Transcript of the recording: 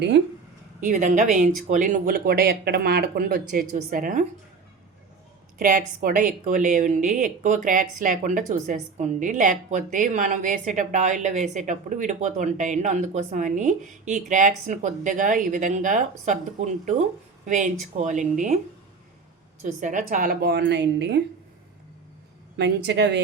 ఈ విధంగా వేయించుకోవాలి. నువ్వులు కూడా ఎక్కడ మాడకుండా వచ్చాయి చూసారా. క్రాక్స్ కూడా ఎక్కువ లేవండి. ఎక్కువ క్రాక్స్ లేకుండా చూసేసుకోండి, లేకపోతే మనం వేసేటప్పుడు ఆయిల్లో వేసేటప్పుడు విడిపోతూ ఉంటాయండి. అందుకోసమని ఈ క్రాక్స్ని కొద్దిగా ఈ విధంగా సర్దుకుంటూ వేయించుకోవాలండి. చూసారా, చాలా బాగున్నాయండి. మంచిగా.